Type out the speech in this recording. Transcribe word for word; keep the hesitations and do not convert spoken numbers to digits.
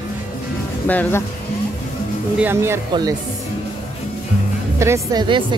¿Verdad? Un día miércoles trece de septiembre.